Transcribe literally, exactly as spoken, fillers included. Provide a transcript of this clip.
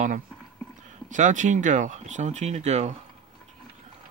On them. seventeen go. seventeen to go.